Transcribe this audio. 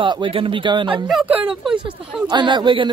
But we're going to be going on. I'm not going on Pony Express the whole time. I know, we're going to.